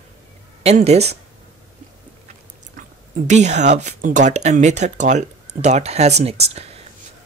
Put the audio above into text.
In this we have got a method called dot hasNext.